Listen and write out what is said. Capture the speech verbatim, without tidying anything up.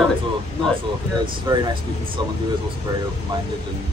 Not at all. Not at all. It's very nice speaking to someone who is also very open-minded and.